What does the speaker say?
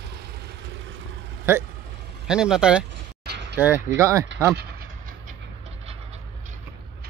Hei. Hei ni penatai deh. Okey, giga eh. Ham.